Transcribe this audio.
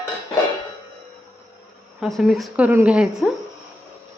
असं मिक्स करून घ्यायचं.